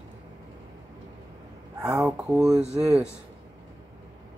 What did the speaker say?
How cool is this?